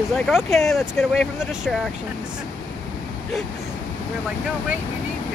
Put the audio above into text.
Like, okay, let's get away from the distractions. We're like, no, wait, we need you.